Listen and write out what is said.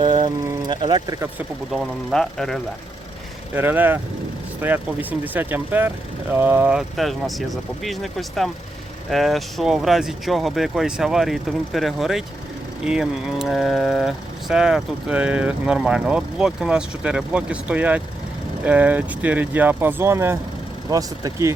Електрика все побудована на реле. Реле стоять по 80 ампер. Теж у нас є запобіжник ось там, що в разі чого би якоїсь аварії, то він перегорить і все тут нормально. От блоки у нас 4 блоки стоять, 4 діапазони, досить такі.